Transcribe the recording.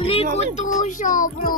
Likod to siya, bro.